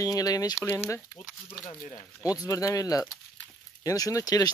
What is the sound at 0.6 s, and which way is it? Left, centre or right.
Speech, left.